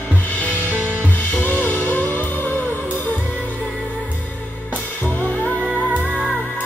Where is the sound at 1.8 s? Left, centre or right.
Left.